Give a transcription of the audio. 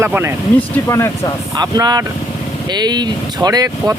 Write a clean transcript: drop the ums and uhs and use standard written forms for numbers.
পানের। মিষ্টি পানের চাষ। আপনার এই ঝড়ে কত